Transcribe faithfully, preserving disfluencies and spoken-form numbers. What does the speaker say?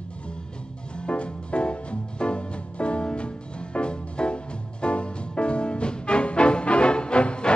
(no speech)